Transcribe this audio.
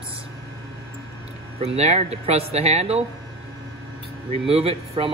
From there, depress the handle, remove it from